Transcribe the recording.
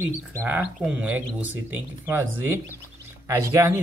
Explicar como é que você tem que fazer as guarnições.